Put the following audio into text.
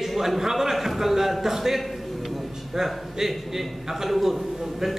المحاضرات حق التخطيط، ها إيه حق الأجور.